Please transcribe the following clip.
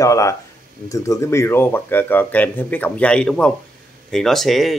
Do là thường thường cái micro và kèm thêm cái cọng dây đúng không, thì nó sẽ.